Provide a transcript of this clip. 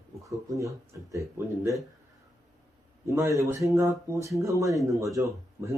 뭐 그것뿐이야. 할 때뿐인데 이마에 대고 생각만 있는 거죠. 뭐.